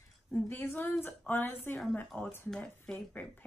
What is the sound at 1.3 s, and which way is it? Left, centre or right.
Speech, left.